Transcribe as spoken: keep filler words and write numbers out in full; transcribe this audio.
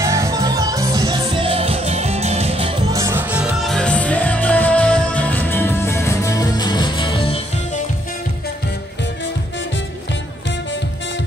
Порвав світа, ну що ти робиш, Света?